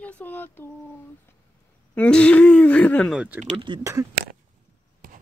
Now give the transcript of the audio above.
Ya son las 2. Buena noche, cortita.